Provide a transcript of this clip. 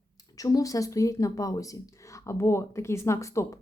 Чому все стоїть на паузі? Або такий знак "стоп".